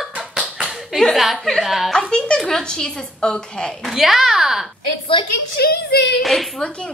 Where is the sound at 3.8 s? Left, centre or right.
Centre.